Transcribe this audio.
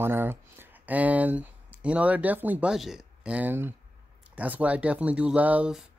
And, you know, they're definitely budget. And that's what I definitely do love.